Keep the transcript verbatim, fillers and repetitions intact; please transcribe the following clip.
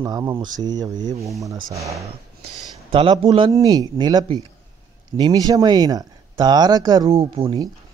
నామము సేయవే ఓ మనసా. తలపులన్నీ నిలపి నిమిషమైన తారక రూపుని.